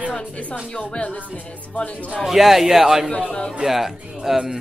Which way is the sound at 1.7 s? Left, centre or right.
Left.